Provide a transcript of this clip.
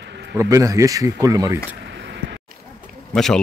وربنا يشفي كل مريض. ما شاء الله.